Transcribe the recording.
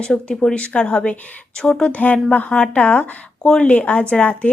শক্তি পরিষ্কার হবে। ছোট ধ্যান বা হাঁটা করলে আজ রাতে।